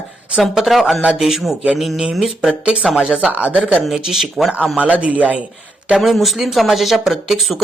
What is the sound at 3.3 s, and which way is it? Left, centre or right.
Speech, right.